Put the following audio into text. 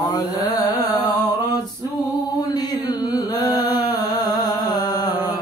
على رسول الله.